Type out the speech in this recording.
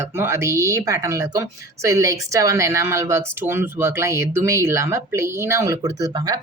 இருக்குமோ அதே பேட்டர்னில் இருக்கும். ஸோ இதில் எக்ஸ்ட்ரா அந்த enamel work, stones ஒர்க்லாம் எதுவுமே இல்லாமல் ப்ளெயினாக உங்களுக்கு கொடுத்துருப்பாங்க.